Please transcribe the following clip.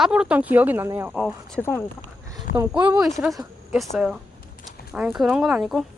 까불었던 기억이 나네요. 죄송합니다. 너무 꼴 보기 싫어서겠어요. 아니, 그런 건 아니고.